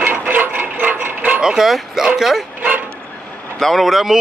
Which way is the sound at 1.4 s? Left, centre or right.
Centre.